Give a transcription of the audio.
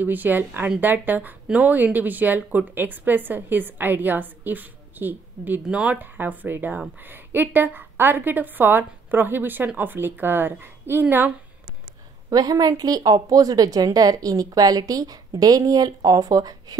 Individual and that no individual could express his ideas if he did not have freedom. It argued for prohibition of liquor. In a vehemently opposed gender inequality, denial of